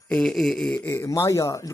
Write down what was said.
مايا